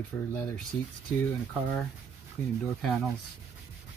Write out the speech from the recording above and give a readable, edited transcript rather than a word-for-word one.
For leather seats too in a car, cleaning door panels.